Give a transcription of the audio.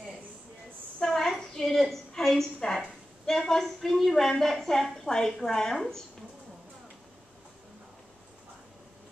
Yes. So our students painted that. Now if I spin you round, that's our playground.